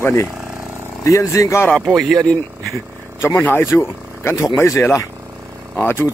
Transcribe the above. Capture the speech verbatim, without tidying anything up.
Ani ti hian zingkarah pawh hianin chawhma hnai chu kan thawk mai zel a, ah chu.